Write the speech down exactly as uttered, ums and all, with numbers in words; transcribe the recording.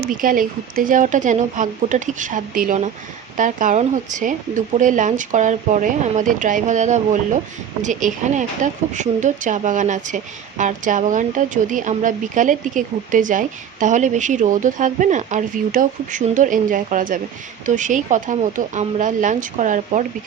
বিকালে ঘুরতে যাওয়াটা যেন ভাগ্যটা ঠিক সাথ দিল না। তার কারণ হচ্ছে দুপুরে লাঞ্চ করার পরে আমাদের ড্রাইভার দাদা বলল যে এখানে একটা খুব সুন্দর চা বাগান আছে, আর চা বাগানটা যদি আমরা বিকালের দিকে ঘুরতে যাই তাহলে বেশি রোদও থাকবে না আর ভিউটাও খুব সুন্দর এনজয় করা যাবে। তো সেই কথা মতো আমরা লাঞ্চ করার পর।